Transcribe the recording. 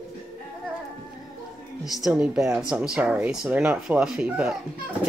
They still need baths, I'm sorry. So they're not fluffy, but